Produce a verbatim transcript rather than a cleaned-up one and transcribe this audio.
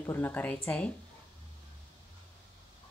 पूर्ण करायचा आहे.